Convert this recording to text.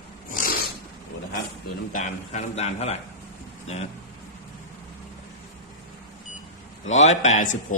ดูนะครับ ดูน้ำตาลค่าน้ำตาลเท่าไหร่ นะ186